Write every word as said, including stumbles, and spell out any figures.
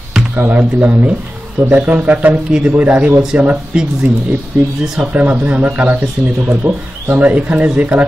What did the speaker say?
Colour দিলাম আমি। তো ব্যাকগ্রাউন্ড কালারটা আমি কী দেবো, এর আগে বলছি আমরা পিক্সি, এই পিক্সি সফটওয়্যারের মাধ্যমে আমরা কালারকে চিহ্নিত করব। তো আমরা এখানে যে কালার।